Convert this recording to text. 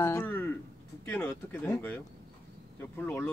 불 두께는 어떻게 되는 거예요? 저 불 올라.